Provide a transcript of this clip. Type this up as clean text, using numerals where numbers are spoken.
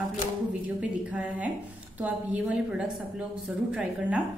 आप लोगों को वीडियो पे दिखाया है। तो आप ये वाले प्रोडक्ट्स आप लोग ज़रूर ट्राई करना।